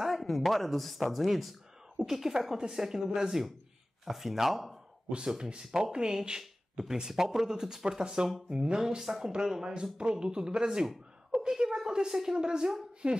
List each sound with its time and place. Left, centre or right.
0.0 s speech: centre
5.7 s speech: centre
11.3 s a sound: centre
13.0 s speech: right